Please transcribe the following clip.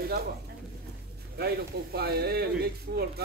Lava. Kai lo tou faaeaea i lenei itu o le.